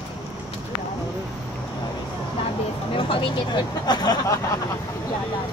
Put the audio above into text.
Dah habis. Memang RM4 pun. Ya, dah.